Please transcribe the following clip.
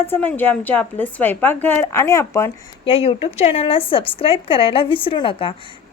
म्हणजे आमच्या आपलं स्वयंपाकघर आणि आपण या यूट्यूब चॅनलला सबस्क्राईब करायला विसरू नका.